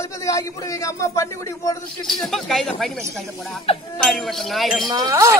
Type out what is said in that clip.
ஆகி போடுவீங்க. அம்மா பண்ணி குடி போடுறது கைத பண்ணி கைத போடா. அறிவு நாய்.